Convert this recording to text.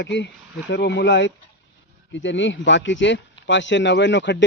की हे सर्व मुलं आहेत की ज्यांनी बाकीचे 599 खड्डे.